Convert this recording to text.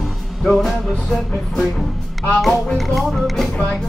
Don't ever set me free. I always wanna be by your